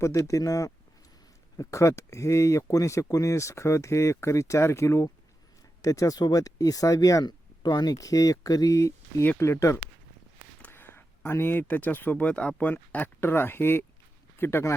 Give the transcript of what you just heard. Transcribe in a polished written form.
पद्धतीनं खत हे 19-19 खत हे एकरी 4 किलो, त्याच्यासोबत इसाबियान टॉनिक हे एकरी 1 लिटर आणि त्याच्यासोबत आपण ॲक्टरा हे कीटकनाशक.